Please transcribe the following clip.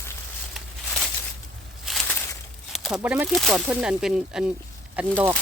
ข่อยบ่ได้มาเก็บตอนเพิ่นอันเป็นอันดอก